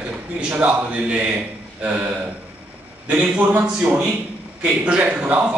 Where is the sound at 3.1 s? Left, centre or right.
Right.